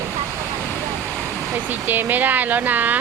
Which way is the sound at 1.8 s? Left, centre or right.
Right.